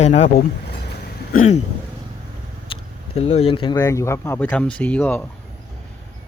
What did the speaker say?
นะครับผม เทรลเลอร์ยังแข็งแรงอยู่ครับ เอาไปทำสีก็